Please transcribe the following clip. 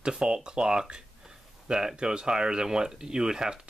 default clock that goes higher than what you would have to